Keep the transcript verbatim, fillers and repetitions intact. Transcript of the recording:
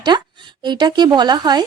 এটা এইটাকে বলা হয়।